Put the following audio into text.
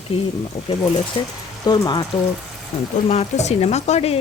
কি ওকে বলেছে, তোর মা তো সিনেমা করে।